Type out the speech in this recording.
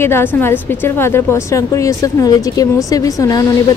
दास हमारे spiritual father apostle अंकुर यूसुफ नरूला जी के मुंह से भी सुना। उन्होंने।